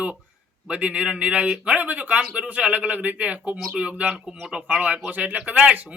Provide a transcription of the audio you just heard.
બધી નિરણ નિરાવી, ઘણું બધું કામ કર્યું છે અલગ અલગ રીતે. ખૂબ મોટું યોગદાન, ખૂબ મોટો ફાળો આપ્યો છે. એટલે કદાચ હું